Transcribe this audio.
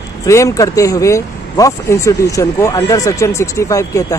Frame करते हुए वक्फ institution को अंडर सेक्शन 65 के तहत।